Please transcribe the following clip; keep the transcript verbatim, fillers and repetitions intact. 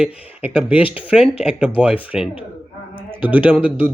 একটা best friend, একটা boyfriend. তো দুইটার মধ্যে।